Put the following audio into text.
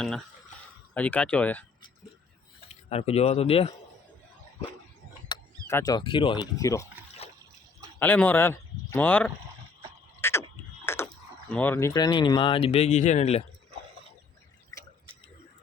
ના, હજી કાચો છે. હરખું જોવા તો દે. કાચો ખીરો છે, ખીરો. હાલે મોર, હાલ મોર. મોર નીકળે નહીં, માં હજી ભેગી છે ને એટલે.